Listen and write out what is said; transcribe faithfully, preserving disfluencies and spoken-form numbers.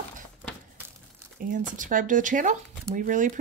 And subscribe to the channel. We really appreciate it.